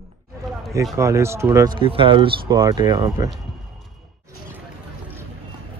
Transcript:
ये college students की favourite spot है यहाँ पे।